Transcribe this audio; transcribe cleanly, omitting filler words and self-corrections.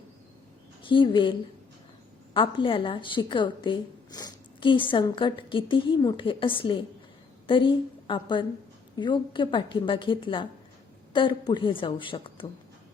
ही वेल आपल्याला शिकवते की संकट कितीही मोठे असले तरी आपण योग्य पाठिंबा घेतला तर पुढे जाऊ शकतो.